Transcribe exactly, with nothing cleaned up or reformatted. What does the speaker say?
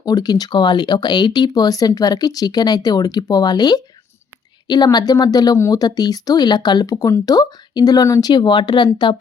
ఉడికించుకోవాలి. ఒక eighty percent వరకు చికెన్ అయితే ఉడికిపోవాలి. ఇలా మధ్య మధ్యలో మూత తీస్తూ ఇలా కలుపుకుంటూ ఇందులో నుంచి వాటర్ అంతా.